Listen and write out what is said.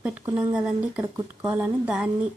పెట్టుకున్నాం కదండి ఇక్కడ కుట్టుకోవాలని, దాన్ని.